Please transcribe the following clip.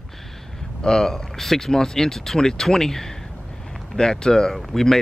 6 months into 2020 that we made.